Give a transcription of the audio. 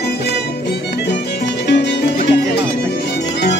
Está quemado, está quemado.